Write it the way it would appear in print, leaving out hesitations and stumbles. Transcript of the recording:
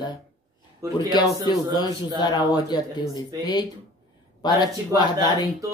Porque aos seus anjos dará ordem a teu respeito, para te guardar em